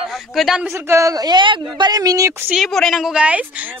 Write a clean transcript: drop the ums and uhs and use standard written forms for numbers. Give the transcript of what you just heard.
गोदान बोसोरखौ एकबारे मिनि खुसि बरायनांगौ गाइस।